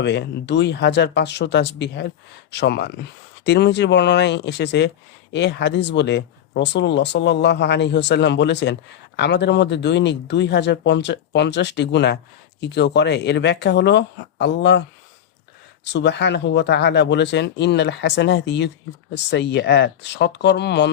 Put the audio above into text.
2500 তাসবিহের সমান। তিরমিজির বর্ণনায় এসেছে এ হাদিস বলে রাসূলুল্লাহ সাল্লাল্লাহু আলাইহি ওয়াসাল্লাম বলেছেন, আমাদের মধ্যে দৈনিক 2050টি গুনাহ কি কেউ করে? এর ব্যাখ্যা হলো, আল্লাহ সুবহানাহু ওয়া তাআলা বলেছেন, ইন্নাল হাসানাতি ইউযহিবুনাস সাইয়্যাত, সৎকর্ম।